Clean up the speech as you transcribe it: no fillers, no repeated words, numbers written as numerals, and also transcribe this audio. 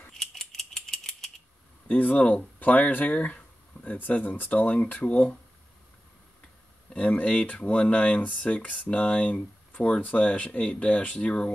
These little pliers here, it says installing tool M81969/8-01.